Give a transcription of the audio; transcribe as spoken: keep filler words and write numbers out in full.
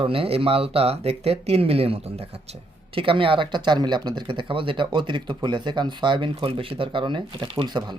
এই মালটা দেখতে তিন মিলির মতন দেখাচ্ছে। ঠিক আমি আর একটা চার মিলি আপনাদেরকে দেখাবো যেটা অতিরিক্ত ফুলেছে, কারণ সয়াবিন খোল বেশি দেওয়ার কারণে এটা ফুলছে ভালো।